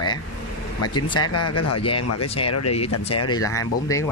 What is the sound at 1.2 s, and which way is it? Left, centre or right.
Speech, left.